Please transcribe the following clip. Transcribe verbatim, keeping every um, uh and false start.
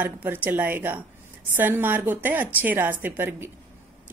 पर चलाएगा। सन्मार्ग होता है अच्छे रास्ते पर।